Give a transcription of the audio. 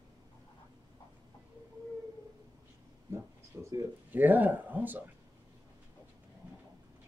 No, still see it. Yeah, awesome.